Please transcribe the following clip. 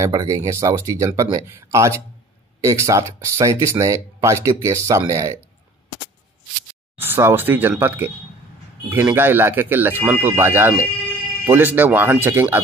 बढ़ गई हैं। श्रावस्ती जनपद में आज एक साथ 37 नए पॉजिटिव केस सामने आए। श्रावस्ती जनपद के भिनगा इलाके के लक्ष्मणपुर बाजार में पुलिस ने वाहन चेकिंग।